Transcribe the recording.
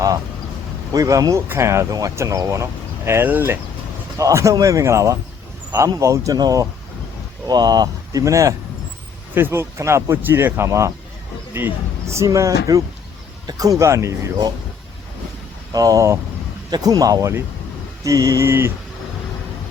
ဝေဖန်မှုခံရဆုံးကကျွန်တော်ပေါ့နော်အဲလေအားလုံးပဲမင်္ဂလာပါ။ဘာမှမပေါ့ဘူးကျွန်တော်ဟိုဟာဒီမနေ့ Facebook ခဏပွတ်ကြည့်တဲ့အခါမှာဒီ Cement Group တစ်ခုကနေပြီးတော့အော်တစ်ခုမှာပေါ့လေဒီ။